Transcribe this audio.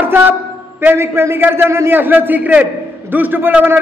WhatsApp প্রেমিক প্রেমিকার জন্য নিয়ে আসলো সিক্রেট। দুষ্টু পোলাপানের।